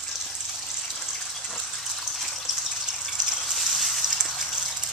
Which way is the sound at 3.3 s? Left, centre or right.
Centre.